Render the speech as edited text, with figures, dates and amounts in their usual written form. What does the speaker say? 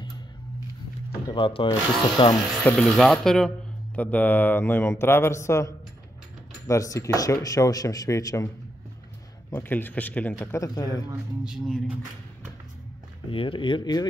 Tai va, to atsisukam stabilizatorių, tada nuimam traversą, dar sykį šiaušiam, šveičiam, nu, kažkelintą kartą. German Engineering. Ir.